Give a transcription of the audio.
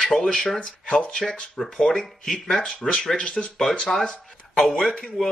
Control assurance, health checks, reporting, heat maps, risk registers, bow ties. Our working world.